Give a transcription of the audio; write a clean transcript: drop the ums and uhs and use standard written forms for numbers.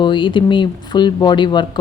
ఇది మీ full body work.